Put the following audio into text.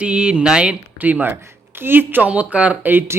T9 trimmer. কি চমৎকার এই।